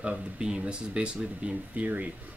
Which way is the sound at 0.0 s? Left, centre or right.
Centre.